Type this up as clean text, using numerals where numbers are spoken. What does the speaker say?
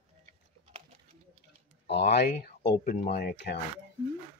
I opened my account.